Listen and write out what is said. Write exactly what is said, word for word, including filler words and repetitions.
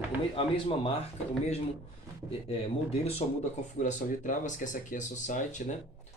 A mesma marca, o mesmo é, modelo, só muda a configuração de travas, que essa aqui é a Society, né?